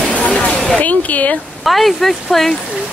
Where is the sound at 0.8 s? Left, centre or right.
Left.